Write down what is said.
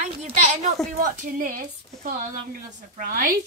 You better not be watching this because I'm going to surprise.